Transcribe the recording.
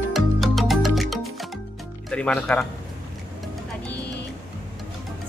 Kita di mana sekarang? Tadi.